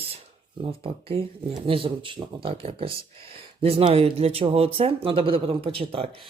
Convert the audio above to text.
Навпаки, ні, незручно, отак якось. Не знаю, для чого це, треба буде потім почитати.